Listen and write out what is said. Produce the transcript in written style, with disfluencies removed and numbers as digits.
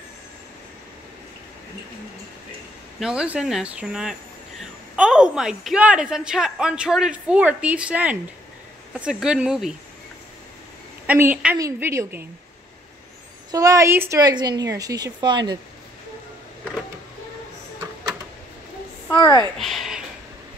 No, there's an astronaut. Oh my god, it's Uncharted 4, Thief's End. That's a good movie. I mean video game. There's a lot of Easter eggs in here, so you should find it. Alright.